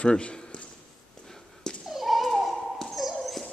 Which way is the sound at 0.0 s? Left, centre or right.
Left.